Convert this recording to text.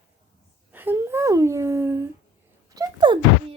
Allah'ım ya. Çok tatlı.